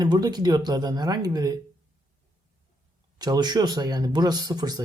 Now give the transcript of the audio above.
Buradaki diyotlardan herhangi biri çalışıyorsa, yani burası sıfırsa.